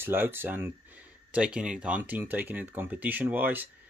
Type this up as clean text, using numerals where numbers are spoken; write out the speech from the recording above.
Loads and taking it hunting, taking it competition wise.